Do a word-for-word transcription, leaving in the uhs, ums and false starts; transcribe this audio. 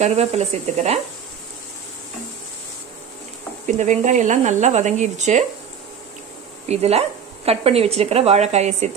கருவேப்பிலை சேர்த்துக்கிறேன். இந்த வெங்காயம் எல்லாம் நல்லா வதங்கிடுச்சு. இதில் கட் பண்ணி வச்சிருக்கிற வாழைக்காயை சேர்த்து.